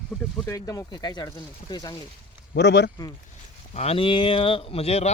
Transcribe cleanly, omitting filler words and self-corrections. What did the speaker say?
फुटे फुटे एकदम ओके, काहीच अडचण नाही, फुटे चांगले. बरोबर. हम्म. आणि म्हणजे.